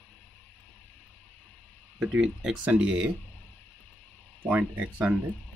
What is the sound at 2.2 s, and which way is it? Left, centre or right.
Speech, centre.